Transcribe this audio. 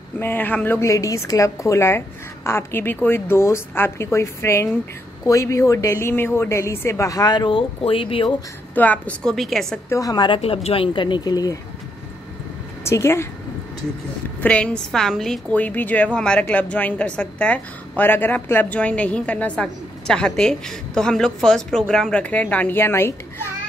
हम लोग ladies club खोला है। आपकी भी कोई दोस्त, आपकी कोई फ्रेंड, कोई भी हो, दिल्ली में हो, दिल्ली से बाहर हो, कोई भी हो, तो आप उसको भी कह सकते हो हमारा क्लब ज्वाइन करने के लिए। ठीक है? ठीक है। फ्रेंड्स, फैमिली, कोई भी जो है वो हमारा क्लब ज्वाइन कर सकता है। और अगर आप क्लब ज्वाइन नहीं करना चाहते तो हम लोग फर्स्ट प्रोग्राम रख रहे हैं डांडिया नाइट।